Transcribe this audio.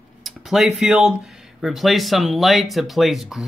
Playfield, replace some lights, it plays